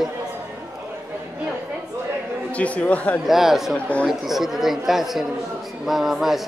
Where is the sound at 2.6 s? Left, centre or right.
Centre.